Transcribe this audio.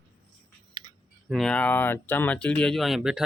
ને આ ચામા ચીડિયા જો અહીંયા બેઠા.